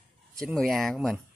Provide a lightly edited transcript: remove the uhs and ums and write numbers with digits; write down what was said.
90A của mình.